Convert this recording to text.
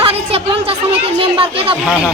দিচ্ছে পঞ্চায়েত সমিতির মেম্বারকে। হ্যাঁ।